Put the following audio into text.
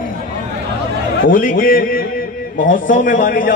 होली के महोत्सव में मानी जा।